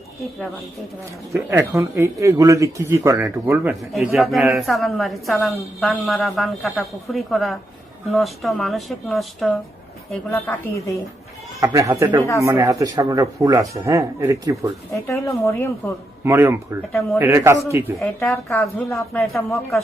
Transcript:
পিঁপড়া বান, পিঁপড়া বান। তো এখন এগুলো দিয়ে কি কি করেন একটু বলবেন? এই যে আপনার এগুলাতে আমি চালান মারি, চালান বান মারা, বান কাটা, কুফুরি করা, নষ্ট, মানসিক নষ্ট, এগুলা কাটিয়ে দেই। আপনার হাতে একটা মানে হাতের সামনে একটা ফুল আছে, হ্যাঁ, এটা কি ফুল? এটা হলো মরিয়ম ফুল। মরিয়ম ফুল। এটা মরিয়ম ফুল। এটার কাজ কি কি? এটার কাজ হলো আপনার এটা মক্কা।